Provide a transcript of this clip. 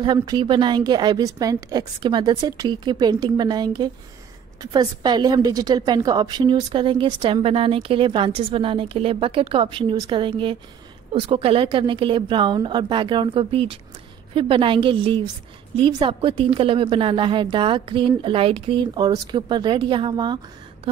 हम ट्री बनाएंगे ibis paint x की मदद से ट्री की पेंटिंग बनाएंगे। तो फर्स्ट पहले हम डिजिटल पेन का ऑप्शन यूज़ करेंगे स्टेम बनाने के लिए, ब्रांचेस बनाने के लिए। बकेट का ऑप्शन यूज़ करेंगे उसको कलर करने के लिए ब्राउन और बैकग्राउंड को बीज। फिर बनाएंगे लीव्स। लीव्स आपको तीन कलर में बनाना है, dark green, light green और उसके ऊपर रेड यहाँ वहाँ। तो।